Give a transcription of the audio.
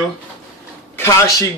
Kashi.